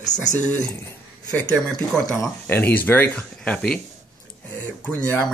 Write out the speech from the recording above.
Sa se fè kè mwen pi kontan. And he's very happy. Kounye a.